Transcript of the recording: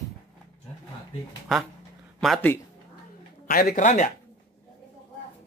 Mati. Hah? Mati. Air di keran ya?